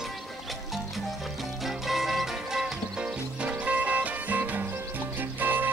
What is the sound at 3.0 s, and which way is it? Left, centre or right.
Music, right.